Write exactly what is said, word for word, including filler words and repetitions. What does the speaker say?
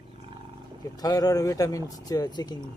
ते thyroid vitamin checking.